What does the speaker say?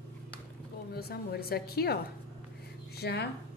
Bom, meus amores, aqui, ó, já.